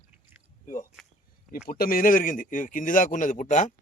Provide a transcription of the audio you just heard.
ఇగో ఈ పుట్ట మీదనే పెరిగింది. ఇది కింది దాకా ఉన్నది పుట్ట.